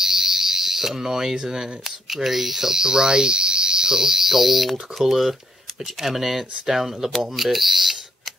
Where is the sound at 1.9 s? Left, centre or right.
Centre.